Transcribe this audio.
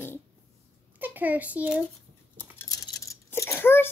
To curse you. To curse.